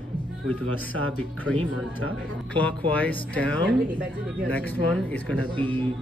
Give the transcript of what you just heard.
With wasabi cream on top. Clockwise down. Next one is gonna be